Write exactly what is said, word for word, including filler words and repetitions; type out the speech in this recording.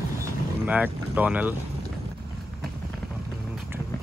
McDonald.